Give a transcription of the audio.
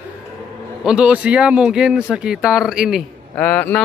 Untuk usia mungkin sekitar ini 6